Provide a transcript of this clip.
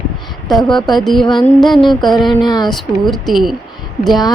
तव पदी वंदन करण्या स्फूर्ती द्या.